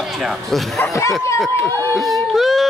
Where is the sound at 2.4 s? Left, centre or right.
Centre.